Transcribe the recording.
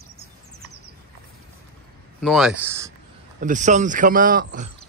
Nice. And the sun's come out.